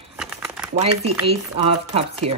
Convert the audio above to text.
Why is the Ace of Cups here?